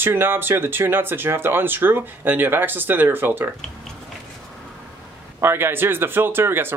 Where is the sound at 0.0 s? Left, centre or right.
Right.